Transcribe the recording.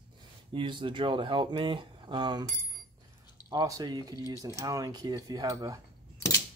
Use the drill to help me. Also, you could use an Allen key if you have a